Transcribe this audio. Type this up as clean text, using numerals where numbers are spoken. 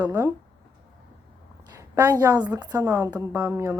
Ben yazlıktan aldım bamyaları.